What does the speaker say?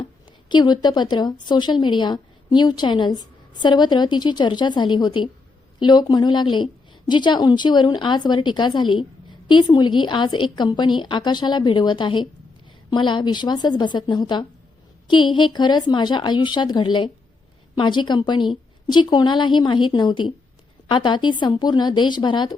की वृत्तपत्र, social media, news channels सर्वत्र तिची चर्चा झाली होती. लोक म्हणू लागले, जिच्या उंचीवरून आजवर टीका झाली, तीच मुलगी आज एक कंपनी आकाशाला भिडवत आहे. मला विश्वासच बसत नव्हता की हे खरंच माझ्या आयुष्यात घडलंय. माझी कंपनी, जी कोणालाही माहीत नव्हती, आता ती संपूर्ण देशभरात.